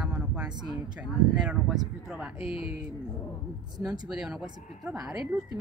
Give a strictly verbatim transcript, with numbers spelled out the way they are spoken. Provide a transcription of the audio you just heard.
Quasi, cioè non erano quasi più trovate, non si potevano quasi più trovare. L'ultima